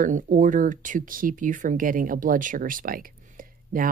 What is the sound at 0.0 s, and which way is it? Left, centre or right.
Speech, right.